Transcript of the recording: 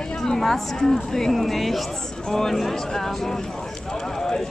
Die Masken bringen nichts und